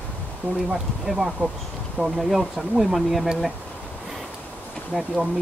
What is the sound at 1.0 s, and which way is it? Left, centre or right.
Speech, centre.